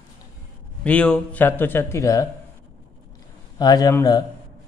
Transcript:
প্রিয় ছাত্রছাত্রীরা, আজ আমরা